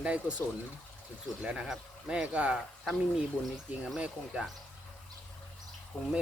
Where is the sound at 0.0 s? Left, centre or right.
Centre.